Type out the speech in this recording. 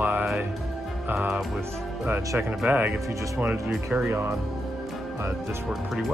With checking a bag. If you just wanted to do carry-on, this worked pretty well.